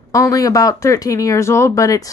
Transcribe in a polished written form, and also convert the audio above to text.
Only about 13 years old, but it's